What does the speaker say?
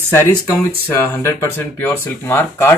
Sarees come with 100% pure silk mark card.